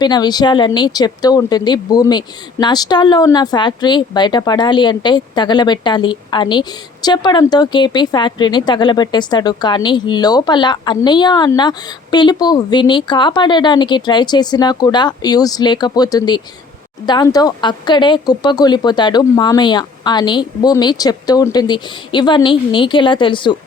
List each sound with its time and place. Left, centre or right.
0.0 s speech: centre